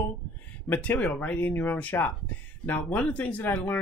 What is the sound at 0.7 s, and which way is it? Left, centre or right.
Speech, left.